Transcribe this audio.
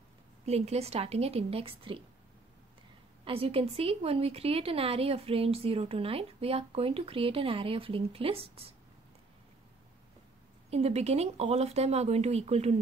Linked list starting at index 3. As you can see, when we create an array of range 0 to 9, we are going to create an array of linked lists. In the beginning, all of them are going to equal to